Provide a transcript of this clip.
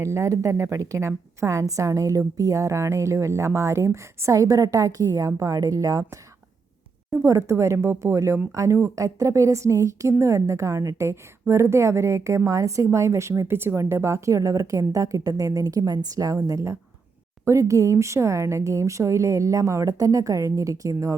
എല്ലാവരും തന്നെ പഠിക്കണം. ഫാൻസ് ആണേലും PR ആണേലും എല്ലാം ആരെയും സൈബർ അറ്റാക്ക് ചെയ്യാൻ പാടില്ല. അനു പുറത്ത് വരുമ്പോൾ പോലും അനു എത്ര പേരെ സ്നേഹിക്കുന്നു എന്ന് കാണട്ടെ. വെറുതെ അവരെയൊക്കെ മാനസികമായി വിഷമിപ്പിച്ചുകൊണ്ട് ബാക്കിയുള്ളവർക്ക് എന്താ കിട്ടുന്നതെന്ന് എനിക്ക് മനസ്സിലാവുന്നില്ല. ഒരു ഗെയിം ഷോ ആണ്. ഗെയിം ഷോയിലെ എല്ലാം അവിടെ തന്നെ കഴിഞ്ഞിരിക്കുന്നു.